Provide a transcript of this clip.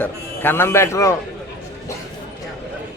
Kannam better.